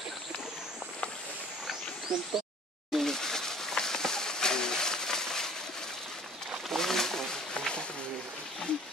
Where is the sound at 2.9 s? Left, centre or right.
Centre.